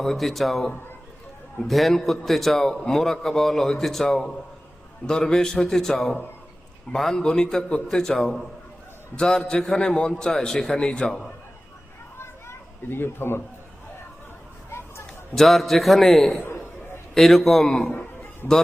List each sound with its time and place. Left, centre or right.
0.0 s a man's voice: centre
1.6 s a man's voice: centre
9.1 s a man's voice: centre
12.1 s children playing: left
15.4 s a man's voice: centre
17.8 s a sound: left